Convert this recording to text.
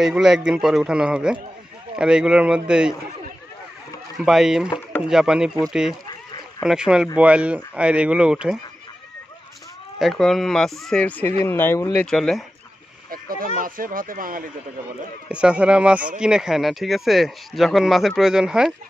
এগুলো একদিন পরে উঠানো হবে। আর এগুলোর মধ্যেই বাইম, জাপানি পুঁটি, অনেক সময় বয়েল আর এগুলো ওঠে। এখন মাছের সিজন নাই বললেই চলে। এক কথা মাছে ভাতে বাঙালি যেটাকে বলে। তাছাড়া মাছ কিনে খায় না, ঠিক আছে, যখন মাছের প্রয়োজন হয়।